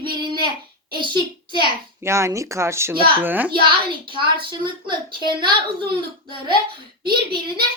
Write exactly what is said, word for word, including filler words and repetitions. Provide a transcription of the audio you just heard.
Birbirine eşittir. Yani karşılıklı. Ya, yani karşılıklı kenar uzunlukları birbirine.